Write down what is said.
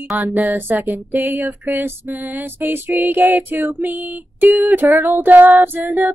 On the second day of Christmas, Pastry gave to me two turtle doves and a